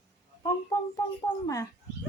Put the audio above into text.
ป้องป้องป้องป้องมา